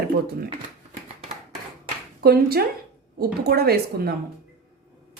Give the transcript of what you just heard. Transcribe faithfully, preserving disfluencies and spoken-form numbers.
సరిపోతుంది. కొంచెం ఉప్పు కూడా వేసుకుందాము.